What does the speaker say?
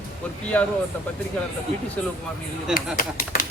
ஒரு பிஆர்ஓ ஒருத்த பத்திரிகையாளர் பிடி செல்வகுமார் எழுதியிருக்காங்க.